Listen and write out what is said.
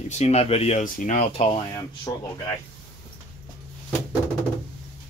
You've seen my videos, you know how tall I am, short little guy.